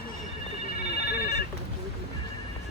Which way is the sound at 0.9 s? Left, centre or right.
Left.